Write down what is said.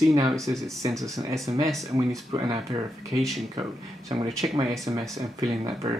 See, now it says it sends us an SMS and we need to put in our verification code. So I'm going to check my SMS and fill in that verification.